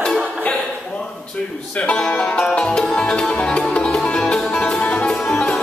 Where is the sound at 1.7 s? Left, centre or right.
Left.